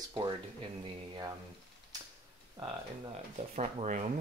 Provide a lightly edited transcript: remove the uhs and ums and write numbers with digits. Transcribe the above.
Board in the front room.